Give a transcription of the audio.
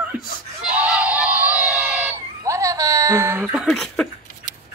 Whatever. Okay.